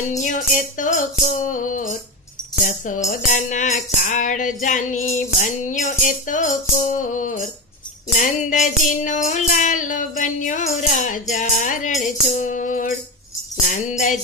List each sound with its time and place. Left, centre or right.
0.2 s music: left